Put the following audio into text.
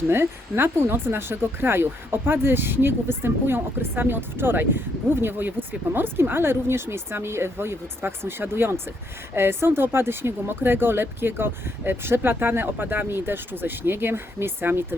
Na północy naszego kraju. Opady śniegu występują okresami od wczoraj, głównie w województwie pomorskim, ale również miejscami w województwach sąsiadujących. Są to opady śniegu mokrego, lepkiego, przeplatane opadami deszczu ze śniegiem, miejscami tylko.